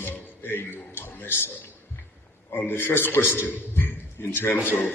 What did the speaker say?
Of AU COMESA. On the first question, in terms of